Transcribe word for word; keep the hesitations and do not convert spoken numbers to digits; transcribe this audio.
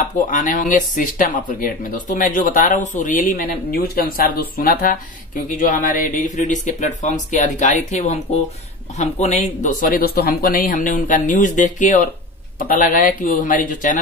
आपको आने होंगे सिस्टम अपग्रेड में। दोस्तों मैं जो बता रहा हूँ सो रियली मैंने न्यूज के अनुसार जो सुना था, क्योंकि जो हमारे डेली फ्री के प्लेटफॉर्म्स के अधिकारी थे वो हमको हमको नहीं सॉरी दोस्तों हमको नहीं, हमने उनका न्यूज देख के और पता लगाया कि वो हमारी जो चैनल।